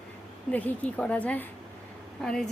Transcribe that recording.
দেখি কি করা যায়। আর এই।